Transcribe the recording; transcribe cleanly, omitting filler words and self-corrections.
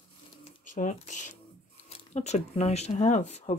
So that's nice to have.